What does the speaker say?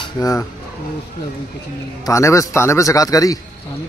हाँ। तो उस पर अभी कुछ नहीं। थाने पे शिकायत करी? थाने।